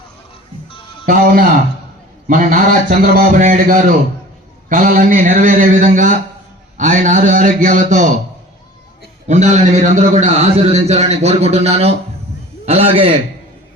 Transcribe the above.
కావున మన నారా చంద్రబాబు నాయుడు గారు కలలన్నీ నెరవేరే విధంగా ఆయన ఆరోగ్యాలతో ఉండాలని మీరందరూ కూడా ఆశీర్వదించాలని కోరుకుంటున్నాను. అలాగే.